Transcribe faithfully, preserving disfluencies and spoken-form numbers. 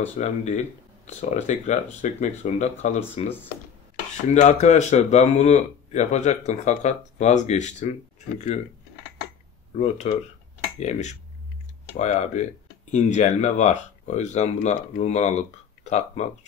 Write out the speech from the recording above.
Önemli değil. Sonra tekrar sökmek zorunda kalırsınız. Şimdi arkadaşlar, ben bunu yapacaktım fakat vazgeçtim. Çünkü rotor yemiş, bayağı bir incelme var. O yüzden buna rulman alıp takmak.